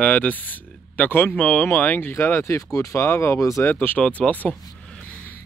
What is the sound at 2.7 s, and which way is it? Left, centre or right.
Speech, left.